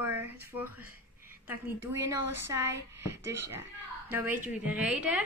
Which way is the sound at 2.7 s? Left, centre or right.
Right.